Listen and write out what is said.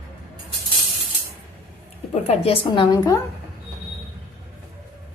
ఇప్పుడు కట్ చేసుకున్నాము. ఇంకా.